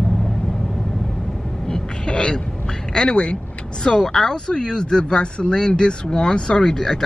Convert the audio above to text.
Okay, anyway, so I also use the Vaseline, this one. Sorry,